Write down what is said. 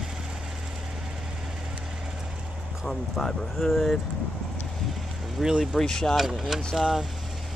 Carbon fiber hood. A really brief shot of the inside.